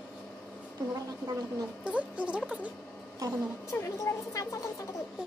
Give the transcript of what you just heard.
তুমি মোবাইল রাখি দাও না মেরে। এই ভিডিও করতেছি না। তাহলে মেরে। শোন, আমি কি বলছি, চার্জ।